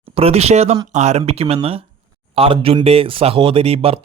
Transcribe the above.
പ്രതിഷേധം ആരംഭിക്കുമെന്ന് അർജുന്റെ സഹോദരി.